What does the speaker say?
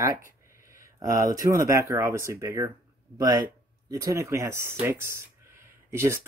The two on the back are obviously bigger, but it technically has six. It's just